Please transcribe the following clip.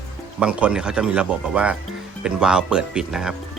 บางคนเนี่ยเขาจะมีระบบแบบว่าเป็นวาล์วเปิดปิดนะครับ